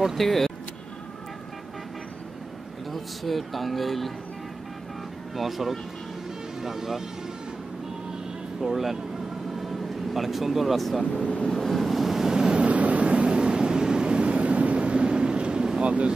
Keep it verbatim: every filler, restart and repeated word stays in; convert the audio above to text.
পর থেকে এটা হচ্ছে টাঙ্গাইল মহাসড়ক, ঢাকা ফোর লেন, অনেক সুন্দর রাস্তা। আমাদের।